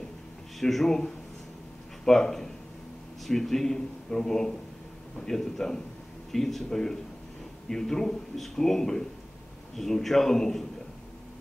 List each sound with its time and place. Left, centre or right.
0.6 s a man's voice: centre